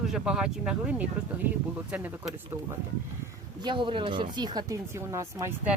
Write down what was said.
Дуже багаті на глини, і просто гріх було це не використовувати. Я говорила, що в цій хатинці у нас майстерня.